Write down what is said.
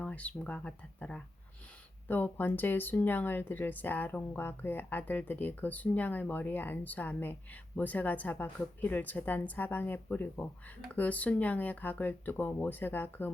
명하심과 같았더라. 또 번제의 숫양을 드릴새 아론과 그의 아들들이 그 숫양의 머리에 안수하매 모세가 잡아 그 피를 제단 사방에 뿌리고 그 숫양의 각을 뜨고 모세가 그